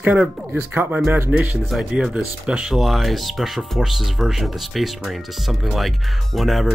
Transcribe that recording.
Kind of just caught my imagination, this idea of this specialized special forces version of the Space Marines. It's something like whenever